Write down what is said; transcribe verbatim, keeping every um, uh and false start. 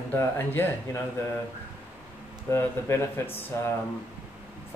And, uh, and yeah, you know, the, the, the benefits um,